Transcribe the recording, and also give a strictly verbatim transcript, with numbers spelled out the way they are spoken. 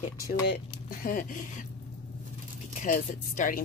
Get to it because it's starting.